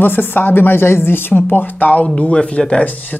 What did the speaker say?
Você sabe, mas já existe um portal do FGTS.